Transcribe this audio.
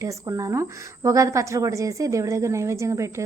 పెట్టేసుకున్నాను. ఉగాది పచ్చడి కూడా చేసి దేవుడి దగ్గర నైవేద్యంగా.